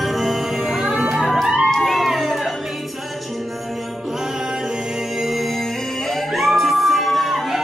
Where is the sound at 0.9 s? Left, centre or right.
Right.